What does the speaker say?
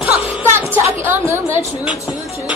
딱 자기 없는 내 추추추.